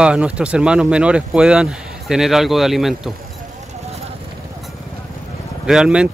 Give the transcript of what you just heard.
Nuestros hermanos menores puedan tener algo de alimento. Realmente.